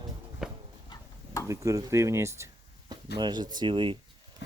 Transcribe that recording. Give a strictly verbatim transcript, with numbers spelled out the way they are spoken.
Декоративність майже цілий.